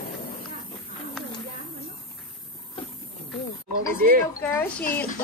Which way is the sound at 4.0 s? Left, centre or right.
Right.